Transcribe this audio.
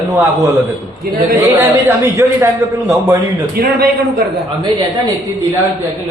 નું આખું અલગ હતું. એ ટાઈમે અમે ગયો ને ટાઈમ તો પેલું નવું બન્યું નતું. કિરણભાઈ ઘણું કરતા. અમે રહેતા ને એટલી દિલાવર પેકિંગ.